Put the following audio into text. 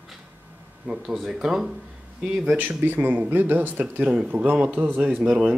На този екран и вече бихме могли да стартираме програмата за измерване.